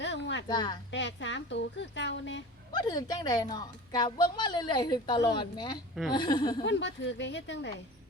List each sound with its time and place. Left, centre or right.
0.0 s a sound: left
0.4 s a woman's voice: centre
0.9 s speech: left
2.7 s a woman's voice: centre
6.7 s speech: left